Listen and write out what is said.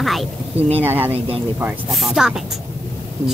Hype. He may not have any dangly parts. That's all. Stop it.